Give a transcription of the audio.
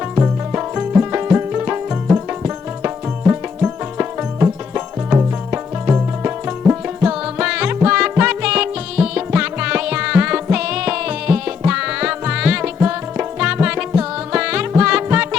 তোমার পকেটে কি টাকা আছে দামান গো দামান, তোমার পকেটে।